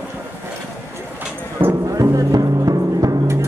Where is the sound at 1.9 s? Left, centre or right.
Right.